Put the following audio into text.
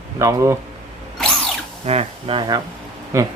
ลองดู ได้ครับนี่